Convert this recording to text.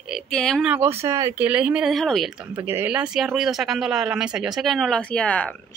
Tiene una cosa que le dije: "Mira, déjalo abierto", porque de verdad hacía ruido sacando la mesa. Yo sé que no lo hacía.